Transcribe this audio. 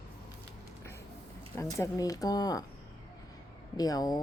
หลังจากนี้ก็ เดี๋ยว